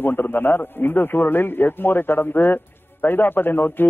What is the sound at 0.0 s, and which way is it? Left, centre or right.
A man's voice, left.